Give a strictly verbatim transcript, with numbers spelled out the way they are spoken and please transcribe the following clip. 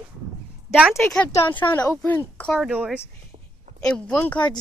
Dante kept on trying to open car doors, and one car just